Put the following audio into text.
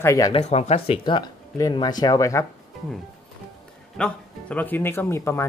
ใครอยากได้ความคลาสสิกก็เล่น Marshall ไปครับ เนาะสำหรับคลิปนี้ก็มีประมาณ